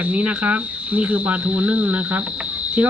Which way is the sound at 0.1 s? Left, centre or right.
Right.